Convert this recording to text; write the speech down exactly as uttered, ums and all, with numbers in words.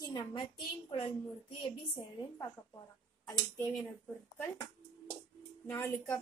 நம்ம தேன் குழல் முறுக்கு எப்படி செய்யறதுன்னு பார்க்க போகிறோம். அதுக்கு தேவையான பொருட்கள்: நாலு கப்.